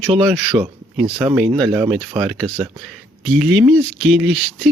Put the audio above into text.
Olan şu, insan beyninin alameti farikası. Dilimiz gelişti.